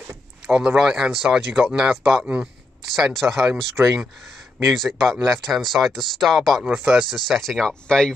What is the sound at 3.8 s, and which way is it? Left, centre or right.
Speech, right.